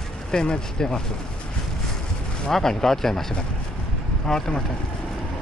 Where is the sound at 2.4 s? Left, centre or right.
Centre.